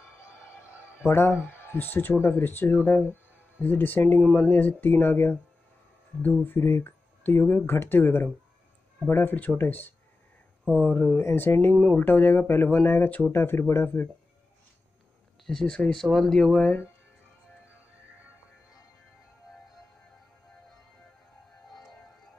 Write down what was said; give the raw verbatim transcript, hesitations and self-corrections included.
बड़ा फिर इससे छोटा फिर इससे छोटा। जैसे डिसेंडिंग में मान लिया जैसे तीन आ गया, दो, फिर एक, तो ये हो गया घटते हुए क्रम, बड़ा फिर छोटा इस। और एसेंडिंग में उल्टा हो जाएगा, पहले वन आएगा, छोटा फिर बड़ा फिर। जैसे इसका ये सवाल दिया हुआ है।